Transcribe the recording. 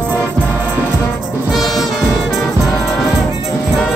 (no speech)